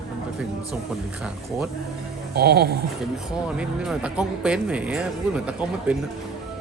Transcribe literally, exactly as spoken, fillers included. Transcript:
มันจะถึงส่งผลถึงขาโค้ด อ๋อ เห็นข้อนิดนิดหน่อยตากล้องกูเป็นแหมพูดเหมือนตากล้องไม่เป็นนะ